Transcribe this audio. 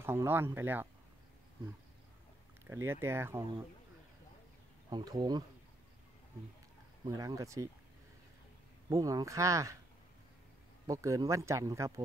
ห้องนอนไปแล้ว ก็เหลือแต่ห้องโถง มื้อหลังก็สิมุงหลังคา บ่เกินวันจันทร์ครับผม